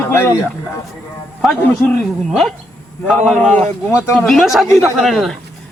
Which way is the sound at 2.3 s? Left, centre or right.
Centre.